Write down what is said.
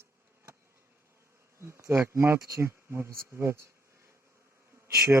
Так, матки, можно сказать, червь.